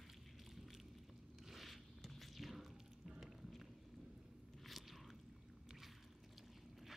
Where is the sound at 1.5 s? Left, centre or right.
Centre.